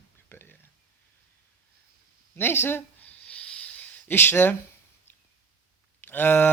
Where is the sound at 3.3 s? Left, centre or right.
Centre.